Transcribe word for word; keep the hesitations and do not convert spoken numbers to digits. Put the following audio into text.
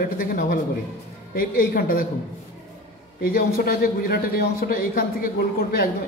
এটা দেখে নাও ভালো করে। এই এইখানটা দেখো, এই যে অংশটা আছে গুজরাটের এই অংশটা, এইখান থেকে গোল করবে একদম।